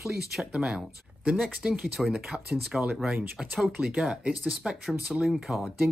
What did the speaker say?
Please check them out. The next Dinky toy in the Captain Scarlet range, I totally get. It's the Spectrum Saloon Car.